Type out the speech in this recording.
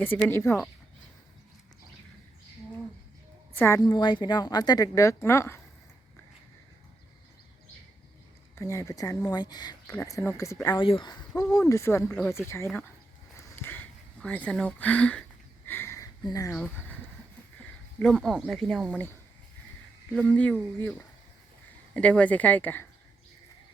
ก็สิเป็นอีเพาะ สารมวยพี่น้องเอาแต่เด็กๆเนาะ พ่อใหญ่ประจานมวยพุละสนุกก็สิไปเอาอยู่โอ้ยอยู่สวนพุละหัวสิไข่เนาะ ควายสนุก มันหนาว ลมออกได้พี่น้องมานี่ ลมวิววิว เดี๋ยวหัวสิไข่กะ